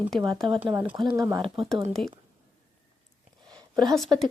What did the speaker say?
ఇంటి వాతావరణం అనుకూలంగా మారిపోతూ ఉంది. బృహస్పతి.